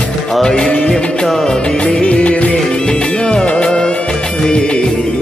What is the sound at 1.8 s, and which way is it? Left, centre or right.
Music of bollywood, left.